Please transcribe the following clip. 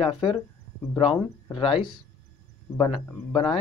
या फिर brown rice बनाए।